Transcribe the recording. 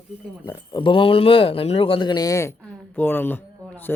பொம்மா முழும்பு நான் முன்னாடி உட்காந்துக்கனே போகணும்மா. சரி.